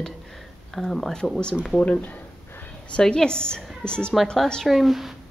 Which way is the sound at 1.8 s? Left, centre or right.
Left.